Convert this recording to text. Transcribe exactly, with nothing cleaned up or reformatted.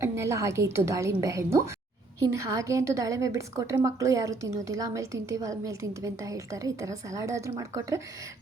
ಹಣ್ಣೆಲ್ಲ ಹಾಗೆ ಇತ್ತು ದಾಳಿಂಬೆ ಹಣ್ಣು. ಇನ್ನು ಹಾಗೆ ಅಂತೂ ದಾಳಿಂಬೆ ಬಿಡಿಸ್ಕೊಟ್ರೆ ಮಕ್ಕಳು ಯಾರೂ ತಿನ್ನೋದಿಲ್ಲ, ಆಮೇಲೆ ತಿಂತೀವಿ ಆಮೇಲೆ ತಿಂತೀವಿ ಅಂತ ಹೇಳ್ತಾರೆ. ಈ ಥರ ಸಲಾಡ್ ಆದರೂ ಮಾಡಿಕೊಟ್ರೆ.